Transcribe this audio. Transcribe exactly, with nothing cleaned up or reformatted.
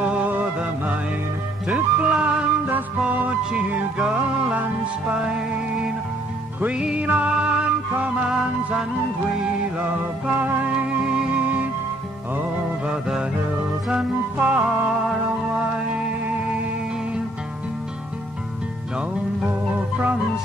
The main to Flanders, Portugal and Spain. Queen Anne commands and we'll obey. Over the hills and far away. No more from